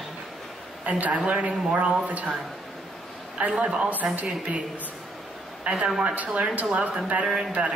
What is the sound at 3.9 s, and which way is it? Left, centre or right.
A woman's voice, right.